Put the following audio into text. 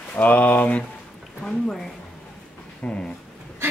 One word.